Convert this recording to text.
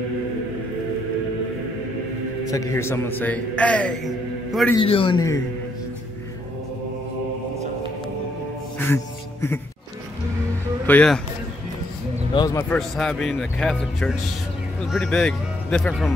It's like you hear someone say, "Hey, what are you doing here?" But yeah, that was my first time being in a Catholic church. It was pretty big, different from